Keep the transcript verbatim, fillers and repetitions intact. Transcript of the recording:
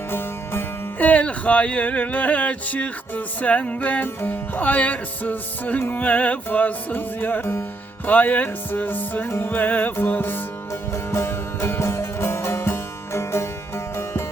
El hayırlı çıktı senden, hayırsızsın vefasız yar, hayırsızsın vefasız.